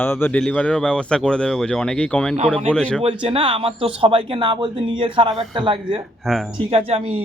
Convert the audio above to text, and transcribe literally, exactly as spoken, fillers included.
দাদা তো ডেলিভারিরও ব্যবস্থা করে দেবে বলছে, অনেকেই কমেন্ট করে বলেছে। অনেকেই বলছে না, আমার তো সবাইকে না বলতে নিজের খারাপ একটা লাগছে। হ্যাঁ। ঠিক আছে, আমি।